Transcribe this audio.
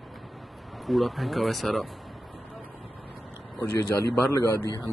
कूड़ा फेंका हुआ है सारा, और ये जाली बाहर लगा दी।